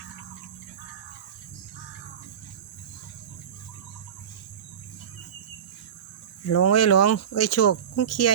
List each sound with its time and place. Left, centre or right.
6.5 s speech: left